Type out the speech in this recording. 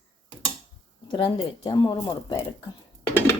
திறந்து வச்சா மொறு மொறுப்பாக இருக்கும்.